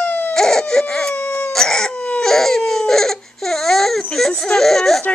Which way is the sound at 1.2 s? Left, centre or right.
Left.